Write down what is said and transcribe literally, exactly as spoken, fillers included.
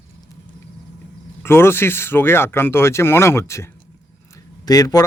Chlorosis রোগে আক্রান্ত হয়েছে মনে হচ্ছে। তো এরপর।